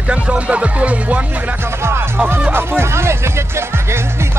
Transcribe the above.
ចឹងសូមទៅទទួលរង្វាន់ពីគណៈកម្មការអគូអគូ។